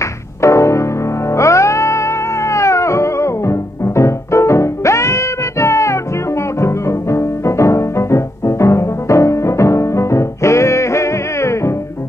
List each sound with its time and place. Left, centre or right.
0.4 s music: left